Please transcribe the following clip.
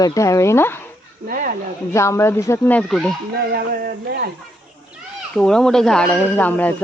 त्यावेळी ना जांभळं दिसत नाहीत कुठे. केवढं मोठं झाड आहे जांभळाचं.